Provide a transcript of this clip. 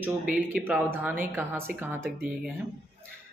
जो बेल के प्रावधान है कहाँ से कहाँ तक दिए गए हैं।